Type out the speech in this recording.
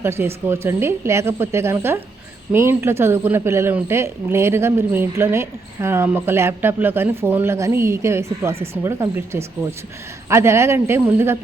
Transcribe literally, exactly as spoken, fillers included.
అక్కడ చేసుకోవచ్చండి. లేకపోతే కనుక మీ ఇంట్లో చదువుకున్న పిల్లలు ఉంటే నేరుగా మీరు మీ ఇంట్లోనే ఒక ల్యాప్టాప్లో కానీ ఫోన్లో కానీ ఈకేవైసీ ప్రాసెస్ని కూడా కంప్లీట్ చేసుకోవచ్చు. అది ఎలాగంటే ముందుగా.